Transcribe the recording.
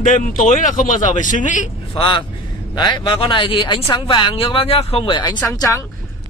Đêm tối là không bao giờ phải suy nghĩ. Đấy, và con này thì ánh sáng vàng nha các bác nhá, không phải ánh sáng trắng.